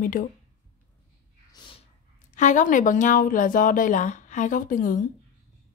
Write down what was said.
Độ. Hai góc này bằng nhau là do đây là hai góc tương ứng.